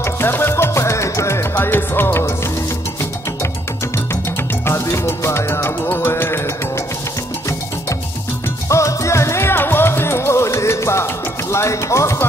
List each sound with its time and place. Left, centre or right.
0.0 s music: left
4.6 s music: left
8.6 s music: left
11.5 s speech: left